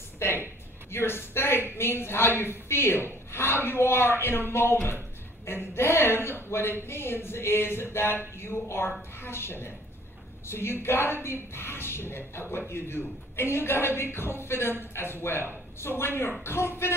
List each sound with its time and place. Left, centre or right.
0.2 s music: left
0.9 s speech: left
8.4 s music: left
9.2 s speech: left
14.1 s music: left
15.0 s speech: left
16.4 s music: left